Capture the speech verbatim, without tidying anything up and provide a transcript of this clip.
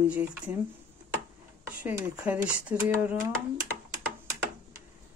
Diyecektim. Şöyle karıştırıyorum.